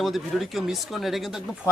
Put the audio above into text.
মধ্যে ভিডিওটি কেউ মিস করেন, এটা কিন্তু একদম।